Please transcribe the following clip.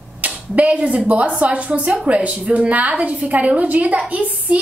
Beijos e boa sorte com seu crush, viu? Nada de ficar iludida e se